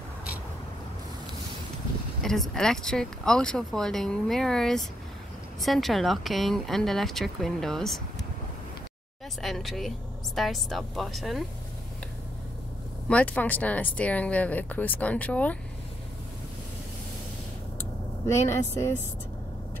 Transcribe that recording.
It has electric auto-folding mirrors, central locking and electric windows. Keyless entry, start-stop button, multifunctional steering wheel with cruise control, lane assist,